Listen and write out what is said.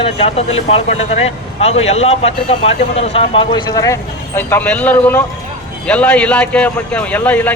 ಜಾಥಾದಲ್ಲಿ ಪಾಲ್ಗೊಂಡಿದ್ದಾರೆ ಹಾಗೂ ಎಲ್ಲ ಪತ್ರಿಕಾ ಮಾಧ್ಯಮದವರು ಸಹ ಭಾಗವಹಿಸಿದ್ದಾರೆ. ತಮ್ಮೆಲ್ಲರಿಗೂ ಎಲ್ಲ ಇಲಾಖೆ.